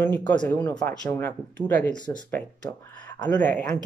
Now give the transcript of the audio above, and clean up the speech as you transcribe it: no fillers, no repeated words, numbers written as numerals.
Ogni cosa che uno fa c'è una cultura del sospetto, allora è anche